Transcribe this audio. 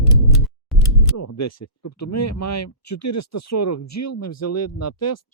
Ну, 10. Тобто ми маємо 440 бджіл, ми взяли на тест.